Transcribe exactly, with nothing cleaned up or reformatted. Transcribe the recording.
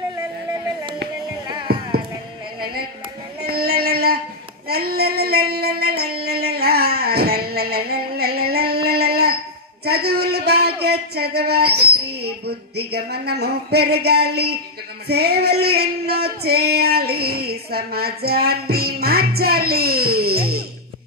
చదువులు బాగా చదవాలి, బుద్ధిగా మనము పెరగాలి, సేవలు ఎన్నో చేయాలి, సమాజాన్ని మార్చాలి.